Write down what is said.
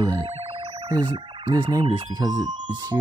It is named this because it is here.